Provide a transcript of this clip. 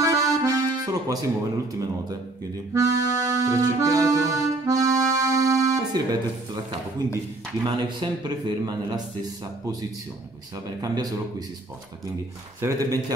Solo qua si muovono le ultime note, quindi treccerchiato, e si ripete tutto da capo, quindi rimane sempre ferma nella stessa posizione. Questo va bene, cambia solo qui, si sposta. Quindi se avete ben chiaro.